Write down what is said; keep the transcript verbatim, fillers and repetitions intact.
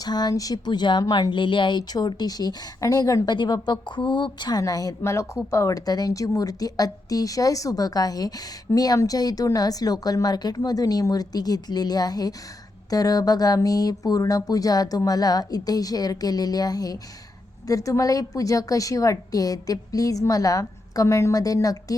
छानशी पूजा मांडलेली आहे छोटीशी. आणि गणपती बाप्पा खूप छान आहेत, मला खूप आवडतं. त्यांची मूर्ती अतिशय सुबक आहे. मी आमच्या इथूनच लोकल मार्केटमधून ही मूर्ती घेतलेली आहे. तर बघा, मी पूर्ण पूजा तुम्हाला इथे शेअर केलेली आहे. तर तुम्हाला ही पूजा कशी वाटते ते प्लीज मला कमेंटमध्ये नक्की.